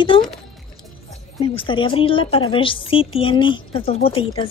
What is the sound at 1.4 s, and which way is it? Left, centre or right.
A woman's voice, centre.